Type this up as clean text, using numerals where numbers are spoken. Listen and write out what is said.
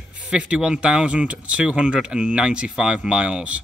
51,295 miles.